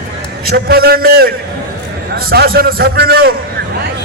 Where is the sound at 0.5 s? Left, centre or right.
Right.